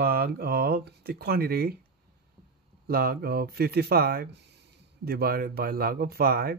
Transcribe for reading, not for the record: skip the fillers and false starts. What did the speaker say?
Log of the quantity, log of 55 divided by log of 5.